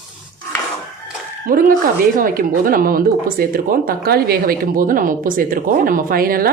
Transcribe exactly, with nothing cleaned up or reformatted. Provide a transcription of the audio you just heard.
முருங்கைக்காய் வேக வைக்கும் போது நம்ம வந்து உப்பு சேர்த்துருக்கோம். தக்காளி வேக வைக்கும் போது நம்ம உப்பு சேர்த்துருக்கோம். நம்ம ஃபைனலாக.